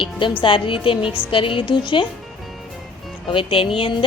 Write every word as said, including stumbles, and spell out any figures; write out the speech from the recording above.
એકદમ સારી રીતે મિક્સ કરી લીધું છે. હવે તેની અંદર